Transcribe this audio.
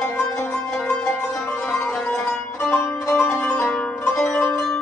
(no speech)